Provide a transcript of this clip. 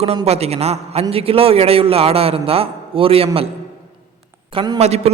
பார்த்தீங்கன்னா 5 கிலோ எடையுள்ள ஆடாக இருந்தால் 1 ml. கண் மதிப்பு.